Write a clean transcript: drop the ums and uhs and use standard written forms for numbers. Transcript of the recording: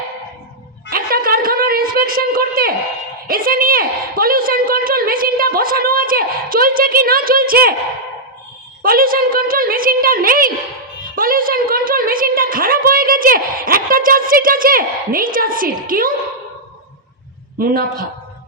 একটা কারখানার ইন্সপেকশন করতে এসে নিয়ে পলিউশন কন্ট্রোল মেশিনটা বসানো আছে, চলছে কি না চলছে, পলিউশন কন্ট্রোল মেশিনটা নেই, পলিউশন কন্ট্রোল মেশিনটা খারাপ হয়ে গেছে, একটা চার্জশিট আছে, নেই চার্জশিট, কেউ মুনাফা।